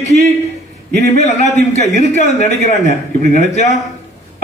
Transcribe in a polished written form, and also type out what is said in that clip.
இனிமேல் அதிமுக இருக்காதுன்னு நினைக்கிறாங்க. இப்படி நினைச்சா.